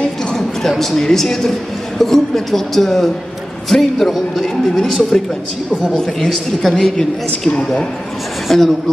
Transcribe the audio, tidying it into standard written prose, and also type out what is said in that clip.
Vijfde groep, dames en heren, is eerder een groep met wat vreemdere honden in, die we niet zo frequent zien. Bijvoorbeeld de eerste, de Canadian Eskimo Dog. En dan ook nog.